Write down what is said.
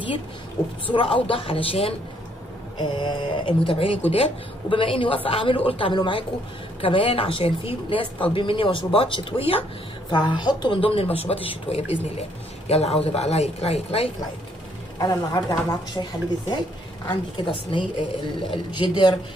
وبصورة أوضح علشان المتابعين الجداد. وبما اني واقفة اعمله قلت اعمله معاكم كمان عشان في ناس طالبين مني مشروبات شتوية، فهحطه من ضمن المشروبات الشتوية بإذن الله. يلا عاوزه بقى like like like like. أنا النهارده هعمل معاكم شاي حليب إزاي. عندي كده صينية الجدر.